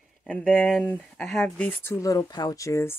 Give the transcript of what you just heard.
And then I have these two little pouches.